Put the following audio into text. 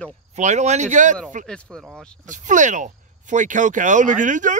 Flittle any good? It's Flittle. It's Flittle. Fuecoco. Look at it.